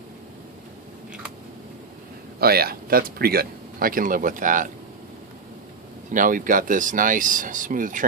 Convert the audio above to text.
Oh yeah, that's pretty good. I can live with that. Now we've got this nice smooth